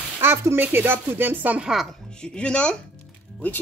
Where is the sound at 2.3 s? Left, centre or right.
Centre.